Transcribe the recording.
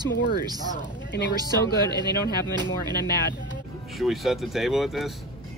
S'mores, and they were so good, and they don't have them anymore, and I'm mad. Should we set the table with this?